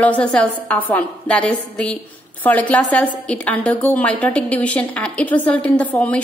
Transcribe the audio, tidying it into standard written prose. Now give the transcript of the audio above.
Granulosa cells are formed. That is the follicular cells, it undergo mitotic division and it results in the formation